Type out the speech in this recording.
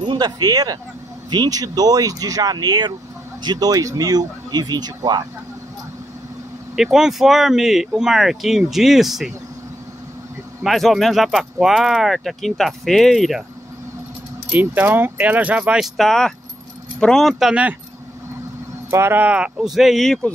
Segunda-feira, 22 de janeiro de 2024. E conforme o Marquinhos disse, mais ou menos lá para quarta, quinta-feira, então ela já vai estar pronta, né, para os veículos.